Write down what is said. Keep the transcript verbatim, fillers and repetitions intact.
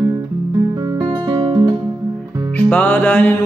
Spar deinen